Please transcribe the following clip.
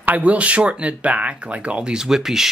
I will shorten it back, like all these whippy